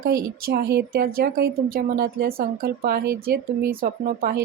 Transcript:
काही इच्छा आहेत, त्या ज्या काही तुमच्या मनातल्या संकल्प आहेत, जे तुम्ही स्वप्न पाहिले.